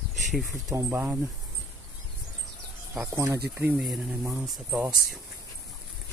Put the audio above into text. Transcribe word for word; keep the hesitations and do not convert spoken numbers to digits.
Chifre tombado. Vacona de primeira, né? Mansa, dócil.